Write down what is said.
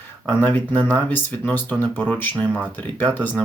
А навіть ненависть відносно непорочної матері. П'ята.